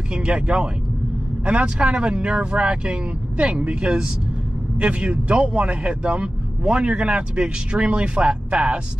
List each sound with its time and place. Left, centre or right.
0.1 s a man's voice: right